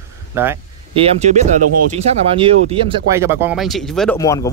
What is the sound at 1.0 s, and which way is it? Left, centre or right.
Speech, centre.